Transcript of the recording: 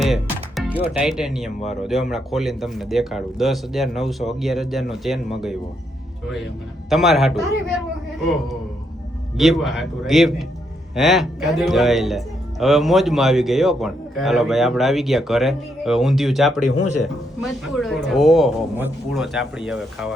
કયો ટાઇટેનિયમ વાળો, જો હમણાં ખોલીને તમને દેખાડું. 10,900, 11,000 નો ચેન મગાવ્યો. જોઈએ હમણાં. તમારે હાટું. ઓહો. ગિફ્ટ. હાટું. ગિફ્ટ હે, જોઈ લે, હવે મોજમાં આવી ગયો પણ. હાલો ભાઈ, આપણે આવી ગયા ઘરે. હવે ઊંધિયું ચાપડી શું છે? મધપૂડો. ઓહો, મધપૂડો ચાપડી હવે ખાવા.